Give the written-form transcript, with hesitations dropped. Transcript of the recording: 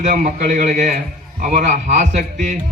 ಮಕ್ಕಳುಗಳಿಗೆ ಅವರ ಆಸಕ್ತಿ.